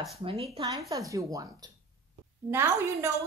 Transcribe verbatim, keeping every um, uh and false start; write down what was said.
As many times as you want. Now you know.